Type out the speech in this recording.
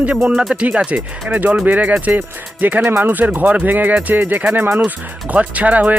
যে বন্যাতে ঠিক আছে, এখানে জল বেড়ে গেছে, যেখানে মানুষের ঘর ভেঙে গেছে, যেখানে মানুষ ঘর ছাড়া হয়ে।